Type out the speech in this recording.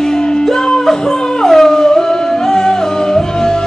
Go.